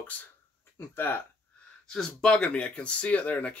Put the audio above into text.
That. It's just bugging me. I can see it there and I